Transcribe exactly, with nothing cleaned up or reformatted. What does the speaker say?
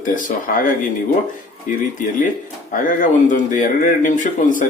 So ಹಾಗಾಗಿ ನೀವು ಈ ರೀತಿಯಲ್ಲಿ ಆಗಾಗ ಒಂದೊಂದು ಎರಡೆರಡು ನಿಮಿಷಕ್ಕೆ ಒಂದ್ಸರಿ.